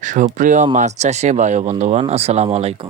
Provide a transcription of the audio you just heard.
সুপ্রিয় মাছ চাষি ভাই ও বন্ধুগণ, আসসালামু আলাইকুম।